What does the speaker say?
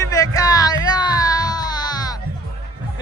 बेकार.